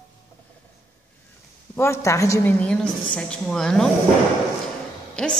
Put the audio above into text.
Boa tarde, meninos do sétimo ano. Esse